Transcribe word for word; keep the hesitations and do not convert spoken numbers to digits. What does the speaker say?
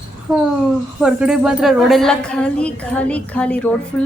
ಹೊರಗಡೆ ಮಾತ್ರ ರೋಡೆಲ್ಲ ಖಾಲಿ ಖಾಲಿ ಖಾಲಿ, ರೋಡ್ ಫುಲ್.